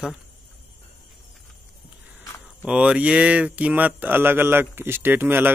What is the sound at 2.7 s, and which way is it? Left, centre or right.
Speech, centre.